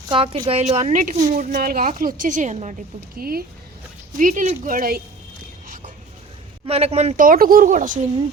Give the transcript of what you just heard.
కాకరకాయలు అన్నిటికీ 3-4 ఆకులు వచ్చేసాయి అన్నమాట ఇప్పటికి. వీటికి కూడా మనకు మన తోటకూర కూడా అసలు.